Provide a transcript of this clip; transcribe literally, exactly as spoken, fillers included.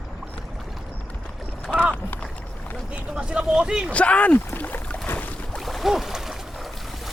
Ah! Nandito na sila, bossing! Saan? Oh!